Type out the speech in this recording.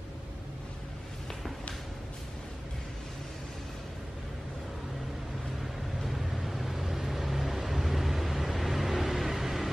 (no speech)